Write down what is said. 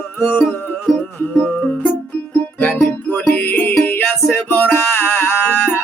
গানের কলি আছে বড়া।